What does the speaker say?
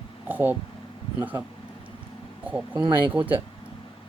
ขอบนะครับ ขอบข้างในก็จะ